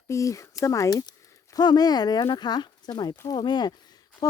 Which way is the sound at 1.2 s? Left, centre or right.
Left.